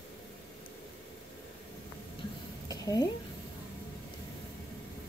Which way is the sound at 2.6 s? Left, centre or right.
Centre.